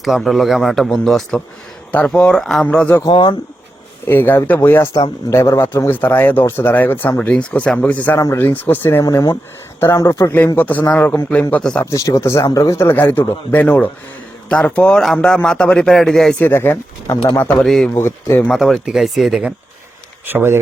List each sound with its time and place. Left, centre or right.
0.0 s a man's voice: centre
1.9 s speech: centre
2.6 s speech: centre
3.1 s speech: left
4.0 s a man's voice: left; by 11.9 s centre
11.9 s a man's voice: left; by 16.4 s centre
16.4 s a man's voice: left
17.2 s a man's voice: left
17.9 s speech: left
18.5 s a man's voice: centre
20.2 s speech: right